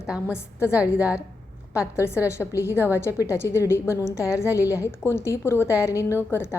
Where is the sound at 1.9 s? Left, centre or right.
Centre.